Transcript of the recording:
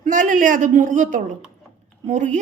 എന്നാലല്ലേ അത് മുറുകത്തുള്ളൂ. മുറുകി.